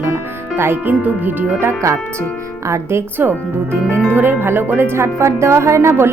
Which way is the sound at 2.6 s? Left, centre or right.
Right.